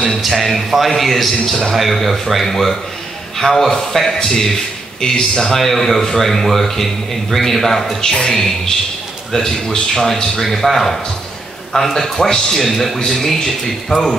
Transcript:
2010, 5 years into the Hyogo framework, how effective is the Hyogo framework in bringing about the change that it was trying to bring about? And the question that was immediately posed